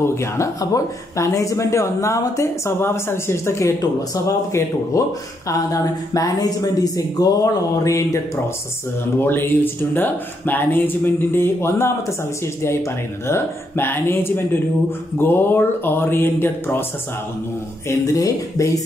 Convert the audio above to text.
പോവുകയാണ്. അപ്പോൾ മാനേജ്മെന്റ് ഒന്നാമത്തെ സ്വഭാവ സവിശേഷത കേട്ടോളൂ, സ്വഭാവം കേട്ടോളൂ. അതാണ് management is a goal oriented process. ബോർഡിൽ എഴുതി വെച്ചിട്ടുണ്ട്. മാനേജ്മെന്റിന്റെ ഒന്നാമത്തെ സവിശേഷതയായി പറയുന്നത് മാനേജ്മെന്റ് ഒരു goal oriented process ആകുന്നു. എന്തിനെ ബേസ്